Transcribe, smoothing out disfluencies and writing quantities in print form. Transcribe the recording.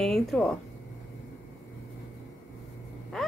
Dentro, ó.